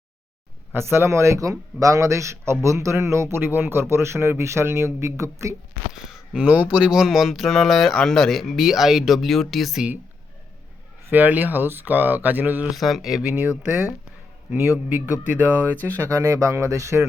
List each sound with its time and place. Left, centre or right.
0.7 s speech: right
5.9 s a sound: centre
6.4 s speech: right; by 9.8 s centre
11.1 s speech: right
12.7 s speech: centre; by 15.9 s right
16.0 s speech: right